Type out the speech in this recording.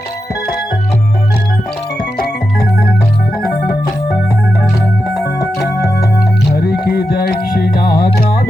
హరికి దక్షిణ.